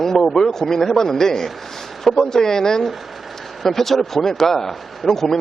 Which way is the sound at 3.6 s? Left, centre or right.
Centre.